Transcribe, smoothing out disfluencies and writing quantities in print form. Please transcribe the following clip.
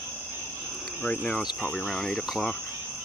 Right now it's probably around 8 o'clock.